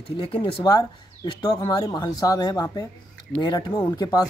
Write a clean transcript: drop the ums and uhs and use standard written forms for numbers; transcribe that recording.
थी। लेकिन इस बार स्टॉक हमारे महल साहब हैं वहाँ पे मेरठ में, उनके पास।